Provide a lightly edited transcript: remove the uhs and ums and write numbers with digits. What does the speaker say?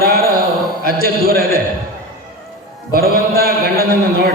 ಅಜ್ಜ ದೂರ ಇದೆ. ಬರುವಂತ ಗಂಡನನ್ನು ನೋಡಿ.